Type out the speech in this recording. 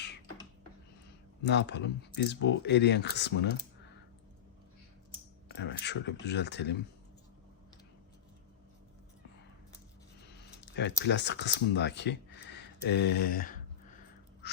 Ne yapalım? Biz bu eriyen kısmını, evet, şöyle bir düzeltelim. Evet, plastik kısmındaki